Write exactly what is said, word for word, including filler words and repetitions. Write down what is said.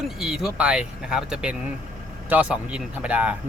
รุ่น E ทั่วไปนะครับ จะเป็นจอ สอง ดินธรรมดา